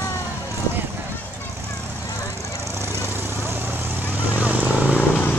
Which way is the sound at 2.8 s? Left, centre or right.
Right.